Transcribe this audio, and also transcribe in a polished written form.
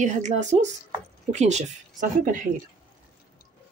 هاد la sauce وكينشف صافي وكنحيدها.